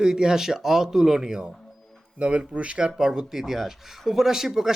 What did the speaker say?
ইতিহাসে অতুলনীয়। নোবেল পুরস্কার পরবর্তী ইতিহাস। উপন্যাসটি প্রকাশ।